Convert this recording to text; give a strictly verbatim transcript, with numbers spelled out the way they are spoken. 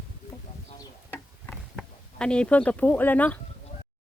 อันนี้เพิ่นกระพุแล้วเนาะ